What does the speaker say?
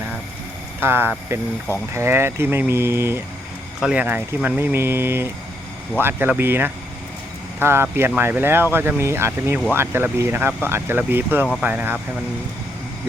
นะครับ ถ้าเป็นของแท้ที่ไม่มีเขาเรียกไงที่มันไม่มี หัวอัดจระบีนะ ถ้าเปลี่ยนใหม่ไปแล้วก็จะมีอาจจะมีหัวอัดจระบีนะครับ ก็อัดจระบีเพิ่มเข้าไปนะครับ ให้มัน